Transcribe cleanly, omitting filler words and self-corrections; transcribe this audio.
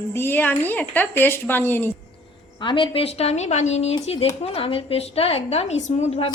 দিয়ে আমি একটা পেস্ট বানিয়ে নিই। আমের পেস্টটা আমি বানিয়ে নিয়েছি। দেখুন আমের পেস্টটা একদম স্মুথভাবে।